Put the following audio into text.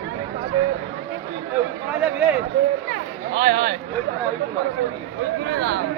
হয় হয়।